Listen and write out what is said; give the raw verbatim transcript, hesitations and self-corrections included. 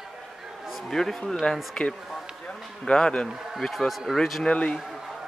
It's beautiful landscape garden which was originally.